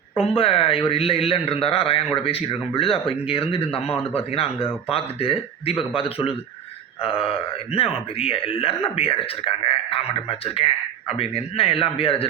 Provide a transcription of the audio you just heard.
ரொம்ப இவர் இல்லை இல்லைன்னு இருந்தாரா. ரயான் கூட பேசிகிட்டு இருக்கும் பொழுது அப்போ இங்கே இருந்துட்டு இந்த அம்மா வந்து பார்த்தீங்கன்னா அங்கே பார்த்துட்டு தீபக்கை பார்த்துட்டு சொல்லுது, என்ன அவன் பெரிய எல்லாரும் தான் பிஆர் வச்சுருக்காங்க, நான் மட்டுமே வச்சுருக்கேன் அப்படின்னு. என்ன எல்லாம் பிஆர்.